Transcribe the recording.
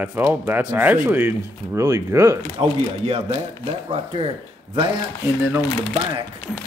I felt that's actually really good. Oh yeah, that right there, that, and then on the back,